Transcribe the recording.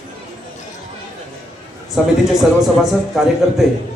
समितीचे सर्व सभासद, कार्यकर्ते.